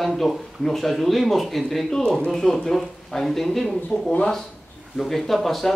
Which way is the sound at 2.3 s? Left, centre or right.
Centre.